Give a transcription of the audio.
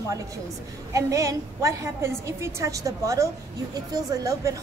Molecules. And then what happens if you touch the bottle, it feels a little bit